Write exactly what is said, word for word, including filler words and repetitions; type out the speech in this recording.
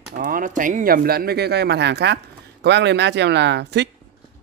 Đó, nó tránh nhầm lẫn với cái, cái mặt hàng khác. Các bác lên mã cho em là phích.